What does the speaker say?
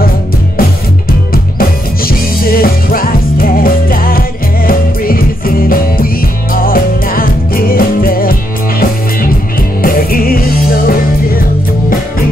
Jesus Christ has died and risen. We are not condemned. There is no guilt.